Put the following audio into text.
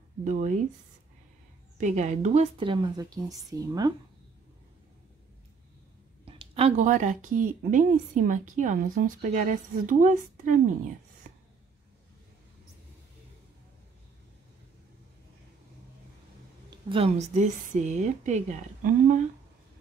Dois, pegar duas tramas aqui em cima. Agora, aqui, bem em cima aqui, ó, nós vamos pegar essas duas traminhas. Vamos descer, pegar uma,